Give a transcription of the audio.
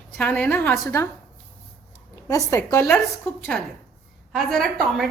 छान आहे ना हा सुद्धा, मस्त आहे. कलर्स खूप छान आहेत. हा जरा टॉमॅटो.